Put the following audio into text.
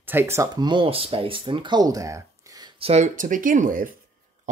takes up more space than cold air. So to begin with,